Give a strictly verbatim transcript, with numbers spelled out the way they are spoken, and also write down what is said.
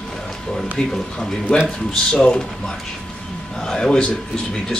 uh, for the people of Columbia. He went through so much. Uh, I always used to be